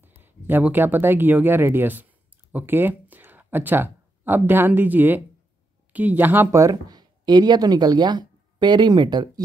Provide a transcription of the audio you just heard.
ये आपको क्या पता है कि ये हो गया रेडियस। ओके, अच्छा अब ध्यान दीजिए कि यहाँ पर एरिया तो निकल गया, पेरीमीटर।